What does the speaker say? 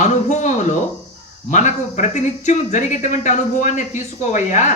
అనుభవంలో మనకు ప్రతినిత్యం జరిగేటువంటి అనుభవాన్ని తీసుకోవయ్యా.